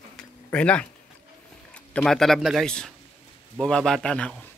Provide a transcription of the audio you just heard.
Ayun na. Tumatalab na guys. Bumabata na ako.